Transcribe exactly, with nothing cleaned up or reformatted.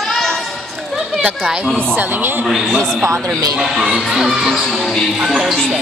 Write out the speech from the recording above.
The guy who's selling it, his father made it on Thursday.